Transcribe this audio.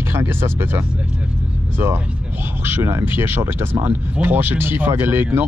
Wie krank ist das bitte? Das ist echt heftig. So, oh, auch schöner M4, schaut euch das mal an. Porsche tiefer gelegt, noch.